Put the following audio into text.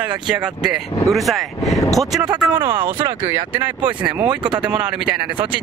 が来やがってうるさい。こっちの建物はおそらくやってないっぽいですね。もう一個建物あるみたいなんで、そっち。